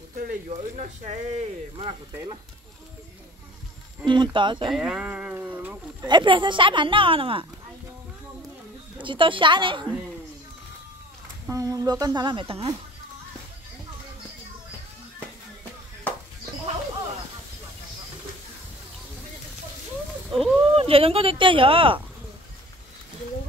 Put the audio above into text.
Thế là vừa nó xe mà là của té mà. Một tỏ sao? Ê, phải sao mà nó mà. Chỉ tao sáng này. Lúa con thằng là mẹ tặng á. Ủa, giờ không có được tiền rồi.